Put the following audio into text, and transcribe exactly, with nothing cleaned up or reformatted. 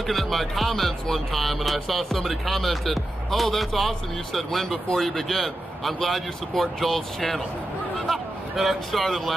Looking at my comments one time and I saw somebody commented, "Oh, that's awesome, you said win before you begin. I'm glad you support Joel's channel." And I started laughing.